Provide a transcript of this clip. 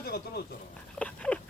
가 떨어졌잖아.